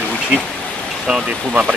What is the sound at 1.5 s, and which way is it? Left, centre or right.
Speech, right.